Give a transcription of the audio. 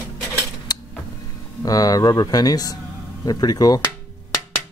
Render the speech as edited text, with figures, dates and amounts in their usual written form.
Rubber pennies, they're pretty cool.